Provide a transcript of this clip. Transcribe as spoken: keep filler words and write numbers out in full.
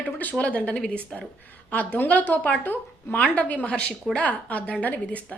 శూలదండని విధిస్తారు. ఆ దొంగలతో పాటు మాండవ్య మహర్షి కూడా ఆ దండని విధిస్తారు.